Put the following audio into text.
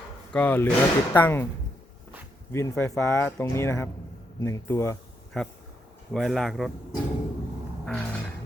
ก็เหลือติดตั้ง วินไฟฟ้าตรงนี้นะครับหนึ่งตัวครับ ไว้ลากรถ